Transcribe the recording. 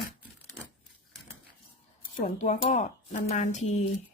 ส่วนตัวก็นานๆที